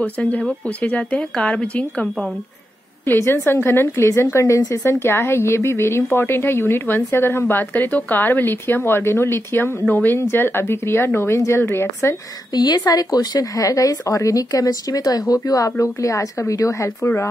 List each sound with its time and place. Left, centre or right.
0.0 s speech: left
3.1 s a woman's voice: left
4.7 s a woman's voice: left
9.8 s speech: left
10.1 s a woman's voice: left
12.7 s speech: left
15.8 s a woman's voice: left
17.0 s a woman's voice: left